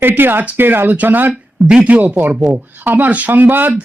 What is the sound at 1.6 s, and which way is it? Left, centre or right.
A man's voice, right.